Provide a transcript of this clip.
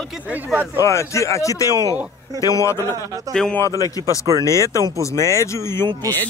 Ó, aqui tem um módulo aqui pras cornetas, um pros médios e um pros...